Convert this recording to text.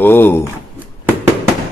Oh.